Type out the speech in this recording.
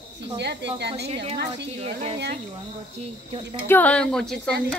Cuag nkaus tsis txaus ntseeg.